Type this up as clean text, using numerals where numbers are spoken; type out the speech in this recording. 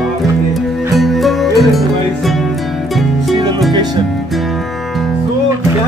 ये देखो guys, see the location. So.